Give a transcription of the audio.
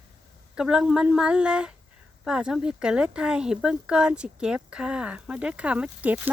กำลังมันๆ เลย ป้าสมพิษก็เลยถ่ายให้เบิ่งก่อนสิเก็บค่ะ มาเด้อค่ะ มาเก็บน